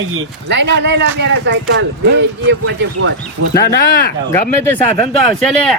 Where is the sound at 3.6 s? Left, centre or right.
Left.